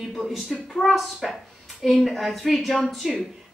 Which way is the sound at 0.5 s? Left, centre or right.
Centre.